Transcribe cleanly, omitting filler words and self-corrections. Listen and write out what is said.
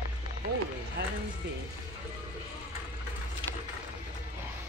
Holy heavens be.